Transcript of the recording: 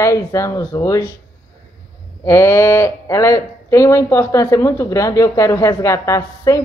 10 anos hoje. Ela tem uma importância muito grande e eu quero resgatar.